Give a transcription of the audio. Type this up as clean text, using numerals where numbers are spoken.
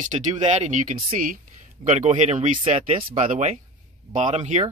To do that, and you can see, I'm going to go ahead and reset this, by the way, bottom here.